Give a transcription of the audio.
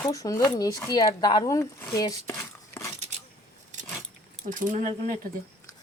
খুব সুন্দর মিষ্টি আর দারুণ টেস্ট। ওই শুকনো নারকেল একটা দে।